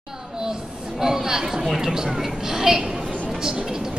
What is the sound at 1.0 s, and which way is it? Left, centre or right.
A woman's voice, centre.